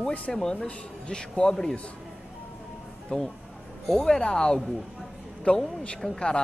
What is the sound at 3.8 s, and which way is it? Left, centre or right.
Speech, centre.